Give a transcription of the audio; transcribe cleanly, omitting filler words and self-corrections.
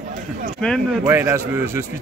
Ouais, là je suis.